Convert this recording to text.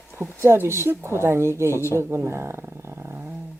복잡이 실코단 이게 좋죠. 이거구나. 아.